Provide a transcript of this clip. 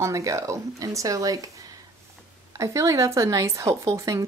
on the go. And so like, I feel like that's a nice helpful thing.